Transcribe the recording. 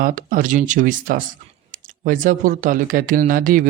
अर्जुन 24 तास. वैजापूर तालुक्यातील नादी.